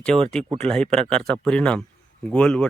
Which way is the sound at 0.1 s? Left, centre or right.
Right.